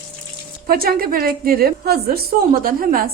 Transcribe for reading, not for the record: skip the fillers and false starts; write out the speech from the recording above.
Paçanga böreklerim hazır. Soğumadan hemen